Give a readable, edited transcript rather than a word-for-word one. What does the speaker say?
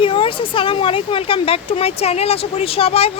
Viewers, আসসালামু আলাইকুম, welcome back to my channel. আশা করি সবাই।